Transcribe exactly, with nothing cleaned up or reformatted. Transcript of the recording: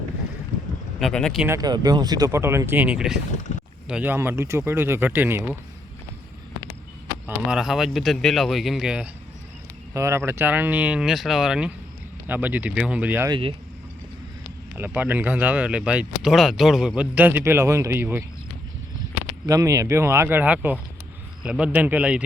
નકર નક્કી ના કહેવાય, ભેહું સીધો પટો લઈને ક્યાંય નીકળે. તો જો આમાં ડૂચો પડ્યો છે, ઘટે નહીં એવું. અમારા હવા જ બધા જ પહેલાં હોય, કેમ કે સવારે આપણે ચારણની નેસડાવાળાની આ બાજુથી ભેહું બધી આવે છે, એટલે પાડન ગંધ આવે એટલે ભાઈ ધોળા ધોળ હોય, બધાથી પહેલાં હોય ને તો એ હોય. ગમે ત્યાં ભેહું આગળ હાકો એટલે બધાને પહેલાં એ.